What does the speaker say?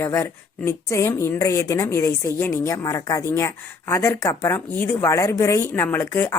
நிச்சயம் இன்றைய தினம் இதை செய்ய நீங்க மறக்காதீங்க. அதற்கப்புறம் இது வளர்பிறை நம்மளுக்கு.